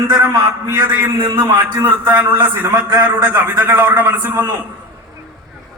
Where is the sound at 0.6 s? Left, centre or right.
Right.